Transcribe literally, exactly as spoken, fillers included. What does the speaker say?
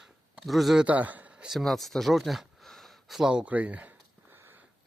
Друзі, вітаю! сімнадцяте жовтня. Слава Україні!